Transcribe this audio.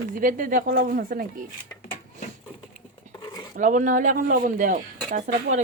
জিভেতে দেখো লবণ হচ্ছে নাকি। লবণ না হলে এখন লবণ দাও, তাছাড়া পরে।